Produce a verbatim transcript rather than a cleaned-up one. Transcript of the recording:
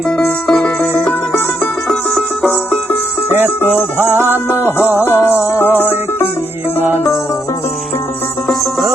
করে? এত ভালো হয় কি মানুষ?